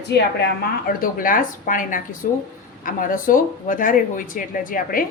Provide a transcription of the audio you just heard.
હજી આપણે આમાં અડધો ગ્લાસ પાણી નાખીશું. આમાં રસો વધારે હોય છે એટલે હજી આપણે.